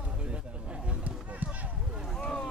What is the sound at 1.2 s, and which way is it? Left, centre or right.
Basketball bounce, right.